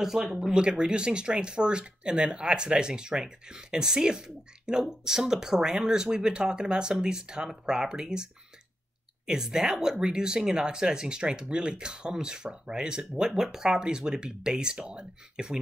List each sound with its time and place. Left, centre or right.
0.0 s speech: centre